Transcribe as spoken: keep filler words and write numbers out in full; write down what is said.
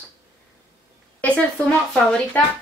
Es el zumo favorita.